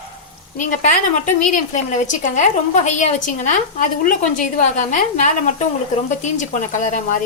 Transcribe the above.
நீங்கள் பேனை மட்டும் மீடியம் ஃப்ளேமில் வச்சுக்கோங்க. ரொம்ப ஹையாக வச்சிங்கன்னா அது உள்ளே கொஞ்சம் இதுவாகாமல் மேலே மட்டும் உங்களுக்கு ரொம்ப தீஞ்சு போன கலராக மாறி.